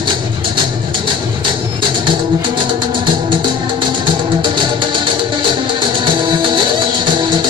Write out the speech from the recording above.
(no speech)